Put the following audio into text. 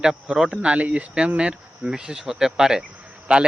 এটা ফ্রড নাহলে স্প্যামের মেসেজ হতে পারে। তাহলে।